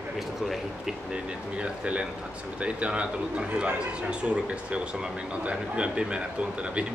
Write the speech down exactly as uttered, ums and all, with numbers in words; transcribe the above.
Mistä tulee hitti. Niin, niin että mikä lähtee lentoon. Että se mitä itse on ajatellut on hyvä, niin se on surkeasti joku sama, minkä on tehnyt yön pimeänä tunteina viime.